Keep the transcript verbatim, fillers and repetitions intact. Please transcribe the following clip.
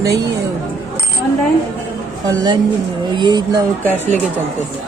नहीं है। Online? Online भी नहीं है। ये इतना कैश लेके चलते हैं।